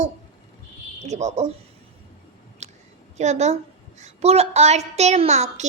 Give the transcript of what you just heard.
কি বলবো, পুরো আর্থের মাকে।